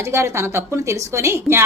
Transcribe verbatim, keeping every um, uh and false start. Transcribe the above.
రాజుగారు తన తప్పును తెలుసుకొని.